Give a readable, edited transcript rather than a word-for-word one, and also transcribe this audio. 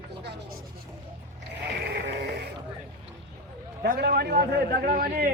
दगडावाणी वासरे, दगडावाणी.